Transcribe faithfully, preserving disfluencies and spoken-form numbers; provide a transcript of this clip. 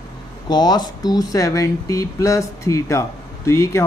Cos two seventy plus theta, तो ये क्या?